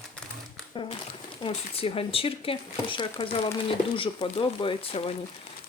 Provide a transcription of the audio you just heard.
Так, ось ці ганчірки, що я казала, мені дуже подобаються вони.